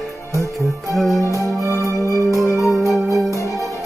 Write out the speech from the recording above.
開けて。